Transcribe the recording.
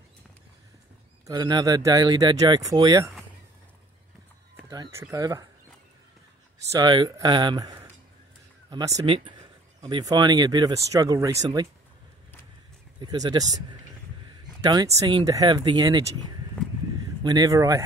Got another daily dad joke for you. Don't trip over. So, I must admit, I've been finding it a bit of a struggle recently because I just don't seem to have the energy whenever I